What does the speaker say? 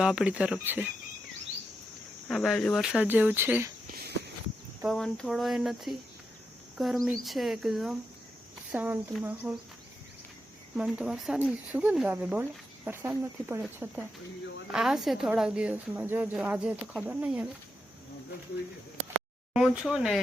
આપણી તરફ છે. આ બાજુ વરસાદ જેવું છે, પવન થોડો એ નથી, ગરમી છે, એકદમ શાંત માહોલ. મને તો વરસાદની સુગંધ આવે, બોલો. વરસાદ નથી પડ્યો છતાં. આવશે થોડાક દિવસમાં, જોજો. આજે તો ખબર નહીં હવે. હું છું ને.